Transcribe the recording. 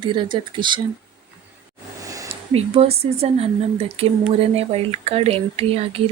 Rajat Kishan. Big boss season 11ಕ್ಕೆ ಮೂರನೇ wild card ಎಂಟ್ರಿಯಾಗಿ.